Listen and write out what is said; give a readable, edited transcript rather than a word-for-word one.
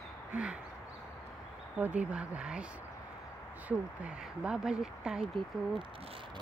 O, diba guys? Super. Babalik tayo dito.